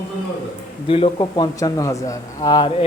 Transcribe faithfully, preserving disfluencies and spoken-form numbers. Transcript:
দুই লক্ষ পঞ্চান্ন হাজার। আর।